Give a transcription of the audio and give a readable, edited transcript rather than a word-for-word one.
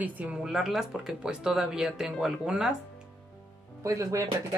Disimularlas porque pues todavía tengo algunas. Pues les voy a platicar.